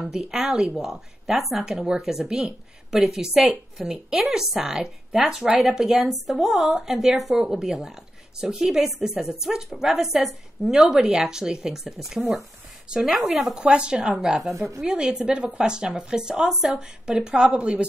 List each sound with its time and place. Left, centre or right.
0.0 s a woman's voice: centre
1.7 s a woman's voice: centre
3.8 s speech: centre
4.2 s a woman's voice: centre
13.6 s a woman's voice: right